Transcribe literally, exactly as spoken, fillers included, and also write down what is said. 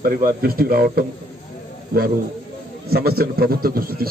మరి వారి దృష్టికి రావటం, వారు సమస్యను ప్రభుత్వ దృష్టి.